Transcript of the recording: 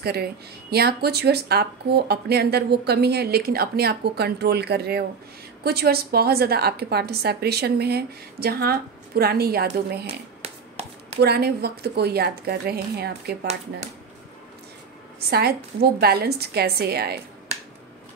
कर रहे हैं, या कुछ व्यूअर्स आपको अपने अंदर वो कमी है लेकिन अपने आप को कंट्रोल कर रहे हो। कुछ व्यूअर्स बहुत ज़्यादा आपके पार्टनर सेपरेशन में है, जहां पुरानी यादों में है, पुराने वक्त को याद कर रहे हैं आपके पार्टनर, शायद वो बैलेंस्ड कैसे आए।